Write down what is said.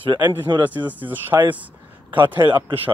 Ich will endlich nur, dass dieses scheiß Kartell abgeschafft.